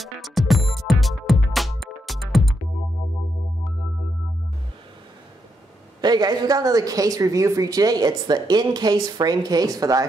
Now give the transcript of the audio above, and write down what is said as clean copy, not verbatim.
Hey guys, we got another case review for you today. It's the Incase frame case for the